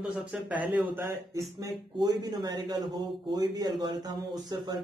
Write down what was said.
तो सबसे पहले होता है। इसमें कोई भी न्यूमेरिकल हो, कोई भी एल्गोरिथम हो, उससे फर्क।